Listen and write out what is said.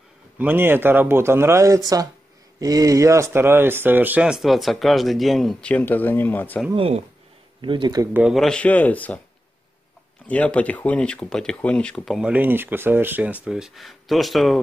Мне эта работа нравится, и я стараюсь совершенствоваться, каждый день чем-то заниматься. Ну, люди как бы обращаются, я потихонечку, потихонечку, помаленечку совершенствуюсь. То, что